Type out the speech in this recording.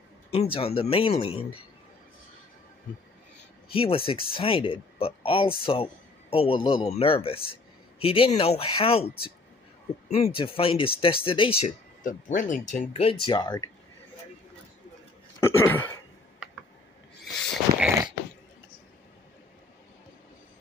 On the mainland. He was excited, but also a little nervous. He didn't know how to find his destination, the Bridlington Goods Yard.